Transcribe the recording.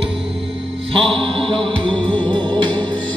사랑.